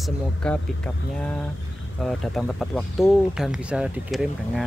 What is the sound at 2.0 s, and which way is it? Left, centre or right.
Speech, centre.